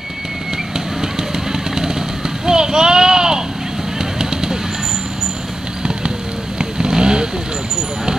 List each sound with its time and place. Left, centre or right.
1.5 s vehicle: centre
2.4 s a sound: right
6.6 s vehicle: right